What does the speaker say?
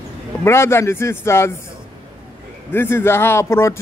Brothers and sisters, this is how plot.